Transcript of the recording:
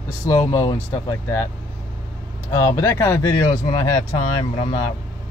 The slow-mo and stuff like that. But that kind of video is when I have time, when I'm not